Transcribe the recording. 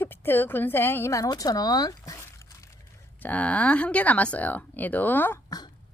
큐피트 군생 25,000원. 자, 한 개 남았어요. 얘도.